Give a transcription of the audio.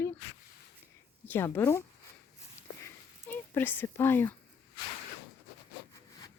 Я беру і присипаю.